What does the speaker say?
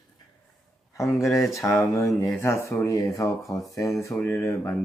한글의 자음은 예사소리에서 거센 소리를.